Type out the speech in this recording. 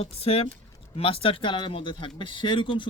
হচ্ছে মাস্টার্ড কালারের মধ্যে থাকবে, সেরকম।